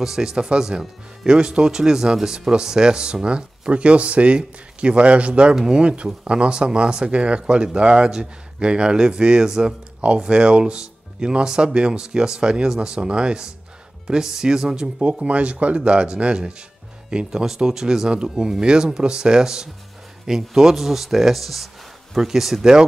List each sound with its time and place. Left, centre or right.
0.0 s speech: centre
15.2 s speech: right
17.3 s speech: centre